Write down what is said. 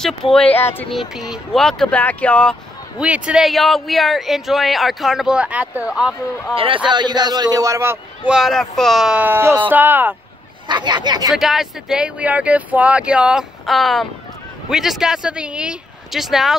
It's your boy Anthony P. Welcome back, y'all. Today, y'all, we are enjoying our carnival at the off And also, you guys want to see a waterfall? Waterfall! Yo, stop. So, guys, today we are gonna vlog, y'all. We just got something to eat just now.